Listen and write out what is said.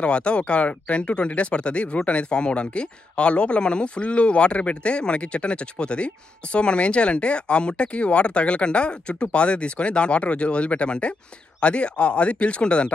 తర్వాత ఒక 10 to 20 days పడుతుంది రూట్ అనేది ఫామ్ అవడానికి. ఆ లోపల మనము ఫుల్ వాటర్ పెడితే మనకి చెట్టు అనేది చచ్చిపోతుంది. సో మనం ఏం చేయాలంటే ఆ ముట్టకి వాటర్ తగలకుండా చుట్టూ పాద తీసుకొని దాని వాటర్ వదిలిపెట్టామంటే అది పీల్చుకుంటుందంట.